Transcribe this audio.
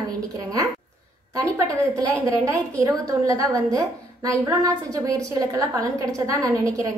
வேண்டிக்கிறேங்க. தனிப்பட்ட விதத்தில் இந்த 2021 தான் வந்து நான் இவ்வளோ நாள் செஞ்ச முயற்சிகளுக்கெல்லாம் பலன் கிடைச்சதா நான் நினைக்கிறேங்க.